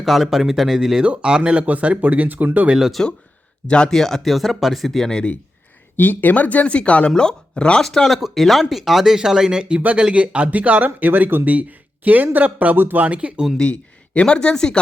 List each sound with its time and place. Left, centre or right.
0.0 s speech: centre
1.0 s speech: right
1.6 s speech: right
3.0 s speech: centre
6.0 s speech: left
6.7 s speech: left
7.9 s speech: centre; by 11.4 s right
11.4 s speech: right
12.7 s speech: right
13.1 s speech: right
13.6 s speech: left